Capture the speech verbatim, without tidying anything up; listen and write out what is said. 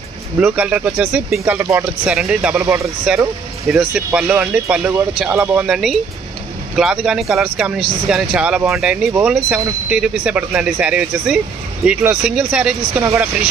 Blue కలర్కి వచ్చేసి pink colour border ఇచ్చారండి, డబుల్ బార్డర్ ఇచ్చారు. ఇది వచ్చి పళ్ళు అండి. పళ్ళు కూడా చాలా బాగుందండి. క్లాత్ కానీ కలర్స్ కాంబినేషన్స్ కానీ చాలా బాగుంటాయండి. Only seven fifty రూపీసే పడుతుందండి శారీ వచ్చేసి. వీటిలో సింగిల్ శారీ తీసుకున్నా కూడా ఫ్రీ.